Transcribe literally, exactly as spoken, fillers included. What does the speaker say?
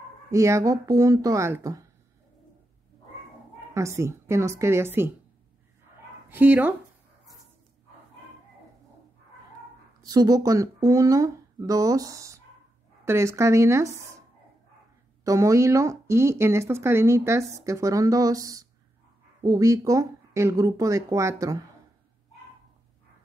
Y hago punto alto. Así, que nos quede así. Giro, subo con uno, dos, tres cadenas, tomo hilo y en estas cadenitas que fueron dos, ubico el grupo de cuatro.